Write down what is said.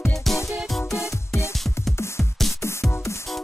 (no speech)